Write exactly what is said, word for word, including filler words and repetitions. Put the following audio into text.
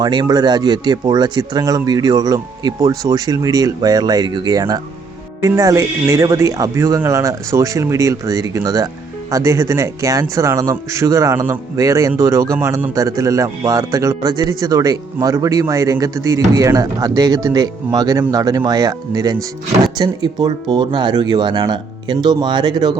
മണിയൻപിള്ള രാജു എത്തിയപ്പോഴുള്ള ചിത്രങ്ങളും വീഡിയോകളും ഇപ്പോൾ സോഷ്യൽ മീഡിയയിൽ വൈറലായിരിക്കുകയാണ്. പിന്നാലെ നിരവധി അഭ്യൂഹങ്ങളാണ് സോഷ്യൽ മീഡിയയിൽ പ്രചരിക്കുന്നത്. അദ്ദേഹത്തിന് ക്യാൻസർ ആണെന്നും ഷുഗർ ആണെന്നും വേറെ എന്തോ രോഗമാണെന്നും തരത്തിലെല്ലാം വാർത്തകൾ പ്രചരിച്ചതോടെ മറുപടിയുമായി രംഗത്തെത്തിയിരിക്കുകയാണ് അദ്ദേഹത്തിൻ്റെ മകനും നടനുമായ നിരഞ്ജ്. അച്ഛൻ ഇപ്പോൾ പൂർണ്ണ ആരോഗ്യവാനാണ്. എന്തോ മാരക രോഗം.